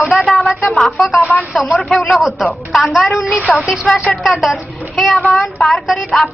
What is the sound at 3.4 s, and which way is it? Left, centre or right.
Speech, right.